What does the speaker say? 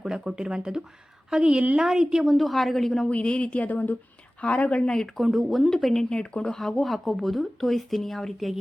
ಕೂಡ ಕೊಟ್ಟಿರುವಂಥದ್ದು. ಹಾಗೆ ಎಲ್ಲ ರೀತಿಯ ಒಂದು ಹಾರಗಳಿಗೂ ನಾವು ಇದೇ ರೀತಿಯಾದ ಒಂದು ಹಾರಗಳನ್ನ ಇಟ್ಕೊಂಡು, ಒಂದು ಪೆಂಡೆಂಟ್ನ ಇಟ್ಕೊಂಡು ಹಾಗೂ ಹಾಕೋಬೋದು. ತೋರಿಸ್ತೀನಿ ಯಾವ ರೀತಿಯಾಗಿ.